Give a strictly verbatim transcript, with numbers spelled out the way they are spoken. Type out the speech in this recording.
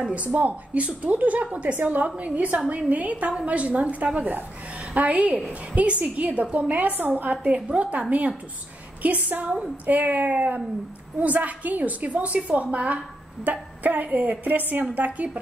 Nisso. Bom, isso tudo já aconteceu logo no início, a mãe nem estava imaginando que estava grávida. Aí, em seguida, começam a ter brotamentos, que são é, uns arquinhos que vão se formar da, é, crescendo daqui para